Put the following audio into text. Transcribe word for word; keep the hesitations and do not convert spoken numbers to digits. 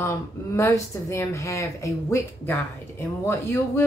Um, most of them have a wick guide, and what you will